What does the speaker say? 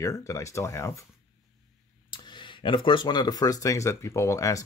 Here that I still have. And of course, one of the first things that people will ask